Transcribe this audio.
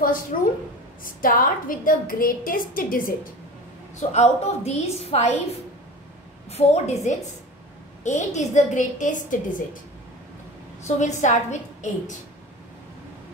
First rule, start with the greatest digit. So out of these 4 digits, 8 is the greatest digit. So we'll start with 8.